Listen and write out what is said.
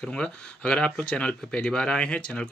करूंगा। अगर आप लोग चैनल पर पहली बार आए हैं, चैनल को।